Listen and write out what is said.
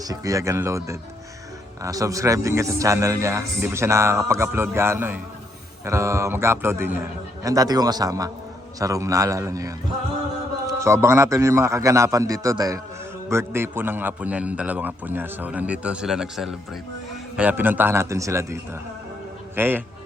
Si Kuya Gunloaded. Subscribe din kayo sa channel niya. Hindi pa siya nakakapag-upload gaano eh. Pero mag-upload din yan. Yan dati kong kasama sa room, naalala niyo yun. So abangan natin yung mga kaganapan dito dahil birthday po ng apo niya, ng dalawang apo niya. So nandito sila nag-celebrate. Kaya pinuntahan natin sila dito. Okay?